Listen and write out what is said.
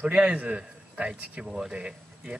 とりあえず第一希望で。